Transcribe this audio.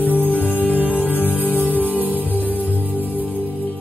(no speech)